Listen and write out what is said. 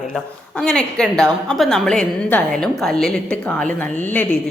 അങ്ങനെയൊക്കെ ഉണ്ടാവും. അപ്പം നമ്മൾ എന്തായാലും കല്ലിലിട്ട് കാല് നല്ല രീതിയിൽ.